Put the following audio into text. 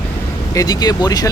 এদিকে বরিশাল।